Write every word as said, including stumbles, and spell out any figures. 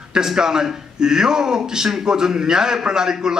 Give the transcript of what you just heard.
त्यसकारण यो किसिमको जुन न्याय प्रणालीको।